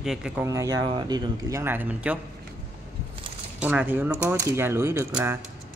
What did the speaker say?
Cái con dao đi rừng kiểu dáng này thì mình chốt. Con này thì nó có chiều dài lưỡi được là.